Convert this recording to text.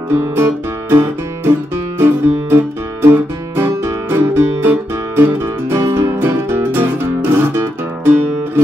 (no speech)